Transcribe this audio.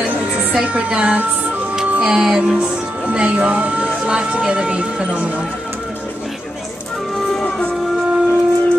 It's a sacred dance, and may your life together be phenomenal.